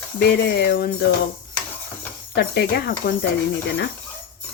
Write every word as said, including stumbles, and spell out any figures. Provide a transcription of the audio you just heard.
ಬೇರೆ ಒಂದು ತಟ್ಟೆಗೆ ಹಾಕ್ಕೊತಾ ಇದ್ದೀನಿ ಇದನ್ನು.